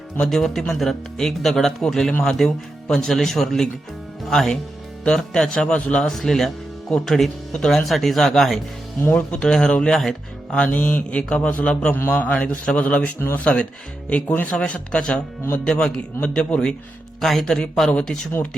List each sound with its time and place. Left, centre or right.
0.2 s a man's voice: centre; by 11.2 s left
11.2 s a man's voice: left
11.9 s a man's voice: left
12.2 s a man's voice: left
17.2 s speech: centre